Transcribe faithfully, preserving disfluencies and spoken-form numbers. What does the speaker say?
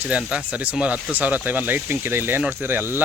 ಇದೆ ಅಂತ. ಸರಿ ಸುಮಾರು ಹತ್ತು ಸಾವಿರ Taiwan light pink ಇದೆ. ಇಲ್ಲಿ ಏನು ನೋಡ್ತಿದ್ರೆ ಎಲ್ಲ.